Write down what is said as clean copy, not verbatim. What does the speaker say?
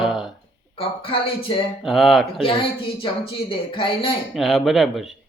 Cup ખાલી છે. હા, ખાલી. ક્યાંયથી ચમચી દેખાય નહીં. હા, બરાબર છે.